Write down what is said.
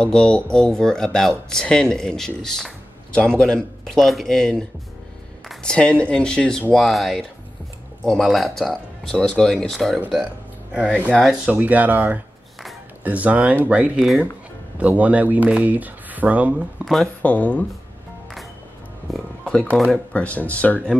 I'll go over about 10 inches. So I'm gonna plug in 10 inches wide on my laptop. So let's go ahead and get started with that. All right, guys, so we got our design right here, the one that we made from my phone. Click on it, press insert image.